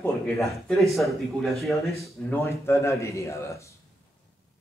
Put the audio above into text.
Porque las tres articulaciones no están alineadas.